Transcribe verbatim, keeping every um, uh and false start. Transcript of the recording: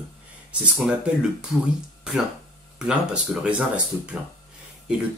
C'est ce qu'on appelle le pourri plein. Plein parce que le raisin reste plein. Et le